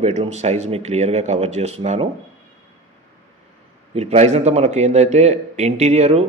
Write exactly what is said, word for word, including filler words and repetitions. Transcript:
Bedroom size మీకు క్లియర్గా cover చేస్తున్నాను. వీటి ప్రైస్ అంతా మనకి ఏందైతే ఇంటీరియరు.